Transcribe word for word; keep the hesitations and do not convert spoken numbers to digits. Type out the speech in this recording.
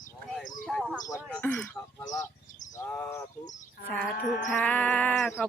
ขอให้มีอายุวันนะสุขภละสาธุ สาธุค่ะขอบ